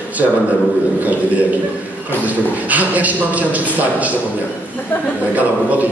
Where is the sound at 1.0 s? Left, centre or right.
Right.